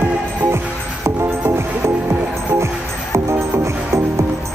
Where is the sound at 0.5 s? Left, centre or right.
Right.